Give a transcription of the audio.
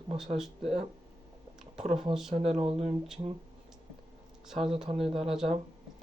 Masaüstü profesyonel olduğum için Sarzo Torna'yı da alacağım.